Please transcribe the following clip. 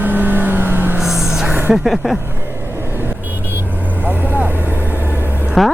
হ্যাঁ।